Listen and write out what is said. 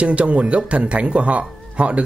Trưng cho nguồn gốc thần thánh của họ. Họ được.